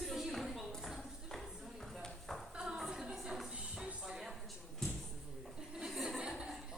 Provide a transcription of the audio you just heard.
Понятно, чего все злые.